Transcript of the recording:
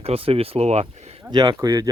Красиві слова. Дякую, дякую.